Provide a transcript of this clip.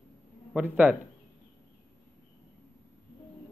What is that?